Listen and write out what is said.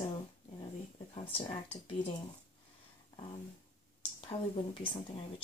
So, you know, the constant act of beading probably wouldn't be something I would